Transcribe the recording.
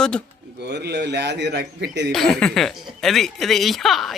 గోర్లు లేది రక్కి పెట్టేది. అది అది.